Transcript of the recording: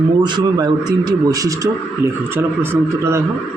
মৌসুমী বায়ুর তিনটি বৈশিষ্ট্য লেখো। চলো প্রশ্ন উত্তরটা দেখো।